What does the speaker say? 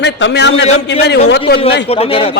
નહીં, તમે આમને ધમકી મારી, હું હતો જ નહીં. તમે.